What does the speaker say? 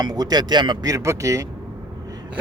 Min gotiye tê me bîr bikî.